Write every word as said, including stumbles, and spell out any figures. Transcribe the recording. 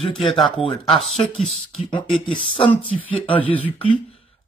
Dieu qui est à Corinthe, à ceux qui, qui ont été sanctifiés en Jésus-Christ.